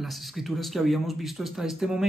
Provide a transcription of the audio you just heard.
Las escrituras que habíamos visto hasta este momento.